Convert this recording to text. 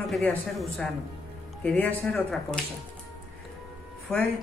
No quería ser gusano, quería ser otra cosa. Fue.